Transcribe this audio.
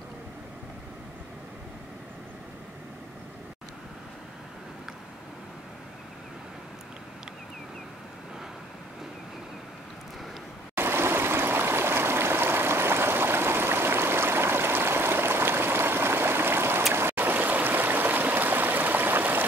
(no speech)